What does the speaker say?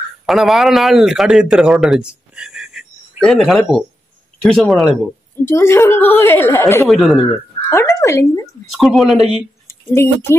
ஆனா வார நாள் கடு நிறுத்துற கொரட்டை அடிச்சு. ஏன் களைப்போ? டியூஷன் போனாலே போ. டியூஷன் போகல. எங்க போயிட்டு வந்த நீங்க? ஒண்ணும் இல்லைங்க. ஸ்கூல் போகல இன்றைக்கு? இன்றைக்கு.